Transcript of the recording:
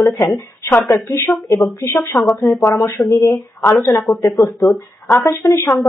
বলেছেন, সরকার কৃষক এবং কৃষক সংগঠনের পরামর্শ নিয়ে আলোচনা করতে প্রস্তুত। আকাশবাণী সংবাদ।